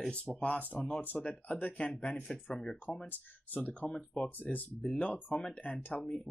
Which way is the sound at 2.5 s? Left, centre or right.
Centre.